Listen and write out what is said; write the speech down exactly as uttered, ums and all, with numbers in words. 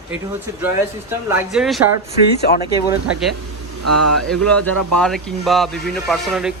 এটা হচ্ছে drawer system, luxury Sharp fridge অনেকেই বলে থাকে। আহ, এগুলো যারা বার কিংবা বিভিন্ন পার্সোনালি।